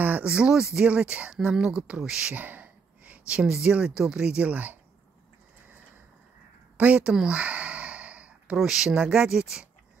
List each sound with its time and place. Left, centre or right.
0.2 s speech: centre
0.8 s speech: right
2.3 s a sound: right
3.8 s speech: centre
6.8 s speech: right
7.1 s a sound: centre
8.6 s speech: centre